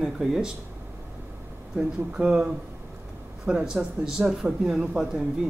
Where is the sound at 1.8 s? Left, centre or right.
Centre.